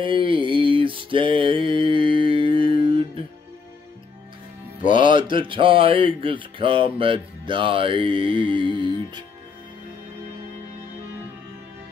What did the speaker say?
Stayed. But the tigers come at night.